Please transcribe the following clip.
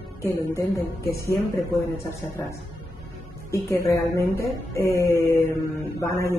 Que lo intenten, que siempre pueden echarse atrás y que realmente van a